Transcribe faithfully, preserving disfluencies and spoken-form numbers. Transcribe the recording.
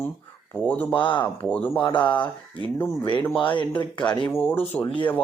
போதுமா போதுமாடா, இன்னும் வேணுமா என்று கனிவோடு சொல்லிய.